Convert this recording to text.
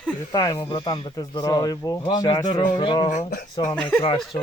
Вітаємо, братан, би ти здоровий був. Главне Щастя, здоров'я. Здоров'я, всього найкращого.